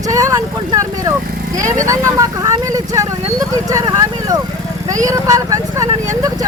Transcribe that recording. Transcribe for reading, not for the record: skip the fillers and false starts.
చేయాలనుకుంటున్నారు మీరు? ఏ విధంగా మాకు హామీలు ఇచ్చారు? ఎందుకు ఇచ్చారు హామీలు? 1000 రూపాయలు పెంచుతానని ఎందుకు?